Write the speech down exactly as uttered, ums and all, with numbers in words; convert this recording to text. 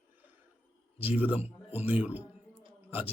ജീവിതം ഒന്നേയുള്ളൂ. ആ.